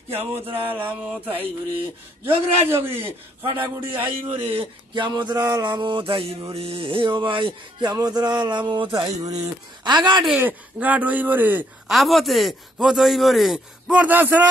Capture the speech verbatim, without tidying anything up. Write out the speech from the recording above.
কিয়ামতরা আলামত আইব রে, জগরা জগরি খাটাগুড়ি আইব রে, কিয়ামতরা আলামত আইব রে, ও ভাই কিয়ামতরা আলামত আইব রে, আগাটে গাট হইব রে, আপতে পথ হইব রে, পর্দা।